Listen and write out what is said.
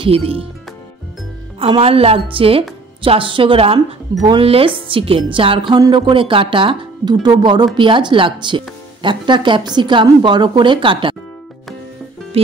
দিই। আমার লাগছে 400 গ্রাম বোনলেস চিকেন, 4 খণ্ড করে কাটা দুটো বড় পেঁয়াজ লাগছে, একটা ক্যাপসিকাম বড় করে কাটা।